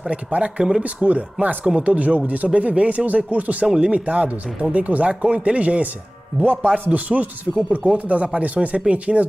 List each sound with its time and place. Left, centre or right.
0.0 s speech: right
3.6 s speech: centre
3.9 s speech: right